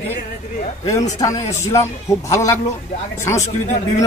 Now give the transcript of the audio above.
এই অনুষ্ঠানে এসেছিলাম, খুব ভালো লাগলো। সাংস্কৃতিক বিভিন্ন।